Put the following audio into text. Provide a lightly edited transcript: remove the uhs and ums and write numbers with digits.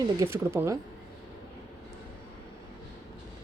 இந்த கிஃப்ட் கொடுப்போங்க.